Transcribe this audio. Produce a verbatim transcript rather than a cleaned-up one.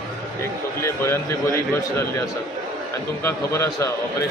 एक सगली बऱ्यांतली बरी गोश्ट जाल्ली आसा. आनी तुमकां खबर आसा, ऑपरेशन.